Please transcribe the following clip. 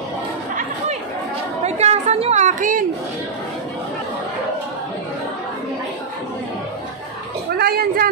Teka, saan yung akin? Wala yan dyan.